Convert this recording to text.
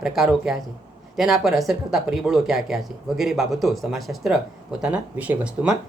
પ્રકારો કયા છે, તેના પર અસર કરતા પરિબળો કયા કયા છે વગેરે બાબતો સમાજશાસ્ત્ર પોતાના વિષય વસ્તુમાં.